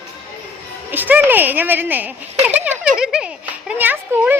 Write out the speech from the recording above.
ഇഷ്ടമല്ലേ ഞാൻ വരുന്നേ? എടാ, ഞാൻ വരുന്നേ. എടാ, ഞാൻ സ്കൂളിൽ.